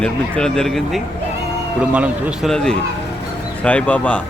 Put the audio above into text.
నిర్మించడం జరిగింది. ఇప్పుడు మనం చూస్తున్నది సాయిబాబా.